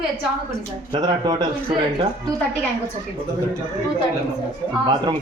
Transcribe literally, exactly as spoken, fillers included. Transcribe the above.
जानु पनि sir. कतरा total student? Two thirty आएको छ। बाथरूम।